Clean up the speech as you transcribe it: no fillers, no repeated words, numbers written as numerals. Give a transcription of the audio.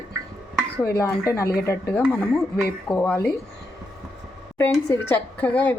So ఇలా అంటే నలిగేటట్టుగా మనము వేపుకోవాలి. ఫ్రెండ్స్, ఇవి చక్కగా.